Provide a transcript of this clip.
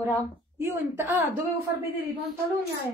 Io dovevo far vedere i pantaloni a